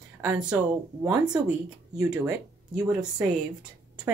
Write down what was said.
And so once a week you do it, you would have saved